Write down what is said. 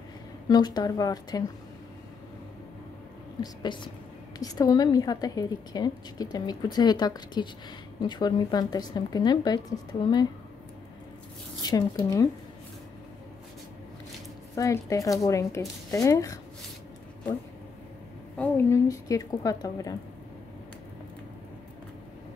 Նոր տարվա արդեն։ Այսպես։ Ինձ թվում է մի հատ է հերիք է, չգիտեմ, միգուցե հետաքրքիր ինչ որ մի բան տեսնեմ գնեմ, բայց ինձ թվում է չեմ գնի։ Սա էլ տեղավորենք այստեղ։ Ոյ, օ, նույնիսկ երկու հատ ա վրան։